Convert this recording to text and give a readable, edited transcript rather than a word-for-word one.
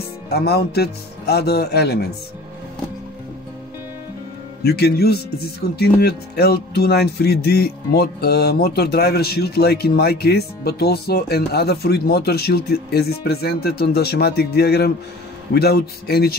Mounted other elements. You can use discontinued L293D motor driver shield like in my case, but also an Adafruit motor shield as is presented on the schematic diagram without any.